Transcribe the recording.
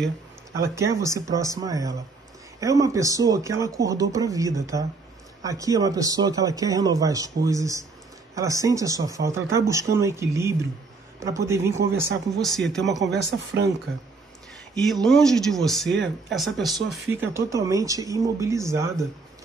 Ela quer você próxima a ela. É uma pessoa que ela acordou para a vida, tá? Aqui é uma pessoa que ela quer renovar as coisas, ela sente a sua falta, ela está buscando um equilíbrio para poder vir conversar com você, ter uma conversa franca. E longe de você, essa pessoa fica totalmente imobilizada.